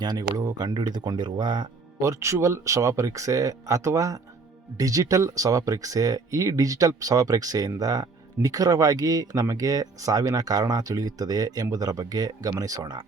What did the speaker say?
ವಿಜ್ಞಾನಿಗಳು ಕಂಡುಹಿಡಿದುಕೊಂಡಿರುವ ವರ್ಚುವಲ್ ಶವಪರೀಕ್ಷೆ ಅಥವಾ ಡಿಜಿಟಲ್ ಶವಪರೀಕ್ಷೆ. ಈ ಡಿಜಿಟಲ್ ಶವಪರೀಕ್ಷೆಯಿಂದ ನಿಖರವಾಗಿ ನಮಗೆ ಸಾವಿನ ಕಾರಣ ತಿಳಿಯುತ್ತದೆ ಎಂಬುದರ ಬಗ್ಗೆ ಗಮನಿಸೋಣ.